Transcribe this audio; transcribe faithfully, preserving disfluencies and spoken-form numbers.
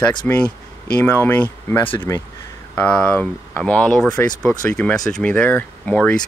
Text me, email me, message me. Um, I'm all over Facebook, so you can message me there. Maurice.